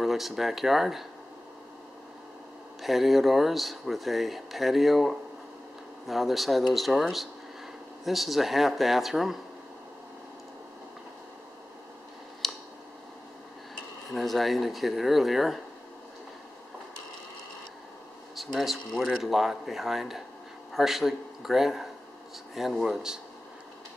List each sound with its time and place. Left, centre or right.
0.0 s speech: centre
2.8 s speech: centre
12.4 s scissors: centre
14.1 s speech: centre
18.3 s speech: centre